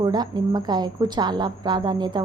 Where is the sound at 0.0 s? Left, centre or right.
Centre.